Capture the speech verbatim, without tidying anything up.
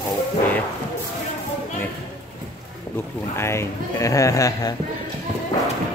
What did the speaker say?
អូខេនេះដួសខ្លួនឯង។